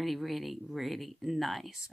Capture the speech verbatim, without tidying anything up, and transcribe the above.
Really, really, really nice.